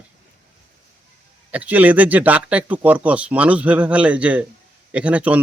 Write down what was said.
Actually এদের যে ডাকটা একটু কর্কশ, মানুষ ভেবে ফেলে যে এখানে।